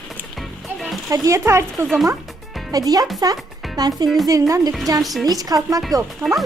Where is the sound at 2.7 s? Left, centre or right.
Right.